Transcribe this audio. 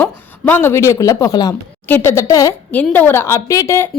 வாங்க வீடியோக்குள்ளே போகலாம். கிட்டத்தட்ட இந்த ஒரு அப்டேட்டை.